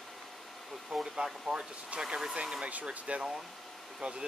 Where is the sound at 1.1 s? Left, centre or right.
Centre.